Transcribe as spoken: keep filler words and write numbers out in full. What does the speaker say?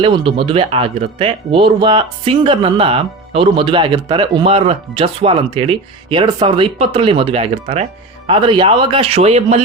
ಒಂದು ಮದುವೆ ಆಗಿರುತ್ತೆ. ಓರ್ವ ಸಿಂಗರ್ನನ್ನ ಅವರು ಮದುವೆ ಆಗಿರ್ತಾರೆ, ಉಮಾರ್ ಜಸ್ವಾಲ್ ಅಂತ ಹೇಳಿ. ಎರಡು ಸಾವಿರದ ಇಪ್ಪತ್ತರಲ್ಲಿ ಮದುವೆ ಆಗಿರ್ತಾರೆ. ಆದರೆ ಯಾವಾಗ ಶೋಯೆಬ್ ಮಲ್ಲಿಕ್.